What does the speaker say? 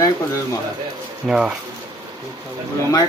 હા. ઓલો.